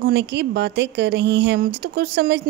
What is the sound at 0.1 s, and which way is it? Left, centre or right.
Speech, right.